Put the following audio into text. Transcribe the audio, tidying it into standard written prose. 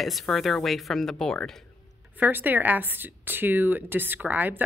Is further away from the board. First, they are asked to describe the